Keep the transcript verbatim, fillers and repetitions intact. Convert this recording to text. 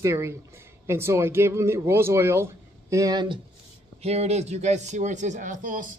And so I gave him the rose oil, and here it is. Do you guys see where it says Athos?